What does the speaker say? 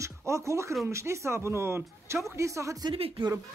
Aa, kolu kırılmış Nisa bunun. Çabuk Nisa, hadi seni bekliyorum.